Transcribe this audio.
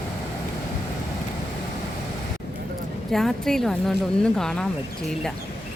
രാത്രിയിൽ വന്നുകൊണ്ട് ഒന്നും കാണാൻ പറ്റിയില്ല.